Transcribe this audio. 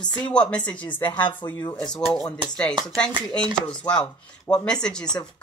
See what messages they have for you as well on this day. So thank you, angels. Wow, what messages have